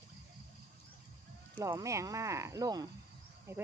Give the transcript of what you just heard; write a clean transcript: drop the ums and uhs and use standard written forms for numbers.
ล่อแมงมาลง